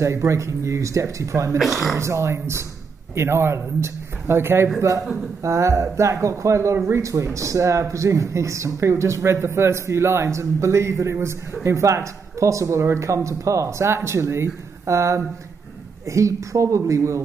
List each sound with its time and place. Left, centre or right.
0.0 s speech: right
1.6 s speech: centre
2.0 s speech: right